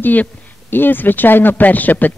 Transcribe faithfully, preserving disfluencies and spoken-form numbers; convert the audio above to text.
І, звичайно, перше питання.